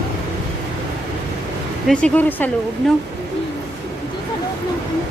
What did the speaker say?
Doon siguro sa loob, no? Hindi sa loob ng ano.